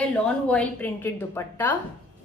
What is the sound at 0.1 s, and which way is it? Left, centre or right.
A woman's voice, centre.